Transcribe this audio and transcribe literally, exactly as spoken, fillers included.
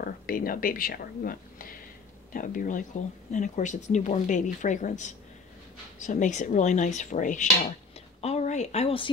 Baby, no, baby shower. We want, that would be really cool. And of course, it's newborn baby fragrance, so it makes it really nice for a shower. All right, I will see.